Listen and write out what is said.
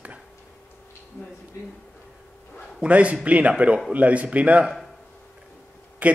Una disciplina. Una disciplina, pero la disciplina, ¿qué